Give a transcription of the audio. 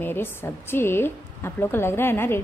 मेरी सब्जी आप लोग को लग रहा है ना रेडी।